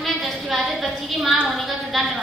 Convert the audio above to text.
मैं दृष्टिबाधित बच्ची की मां होने का किरदार निभा।